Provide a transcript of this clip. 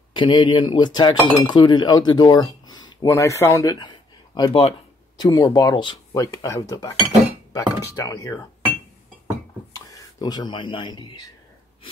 Canadian with taxes included, out the door. When I found it, I bought two more bottles. Like I have the backups down here. Those are my 90s.